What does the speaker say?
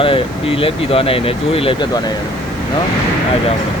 ပြီးလဲပြီးသွားနိုင်တယ်ကြိုးတွေလည်းပြတ်သွားနိုင်တယ်နော်အဲဒါကြောင့်မလို့။